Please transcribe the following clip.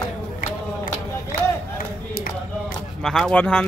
My one hand.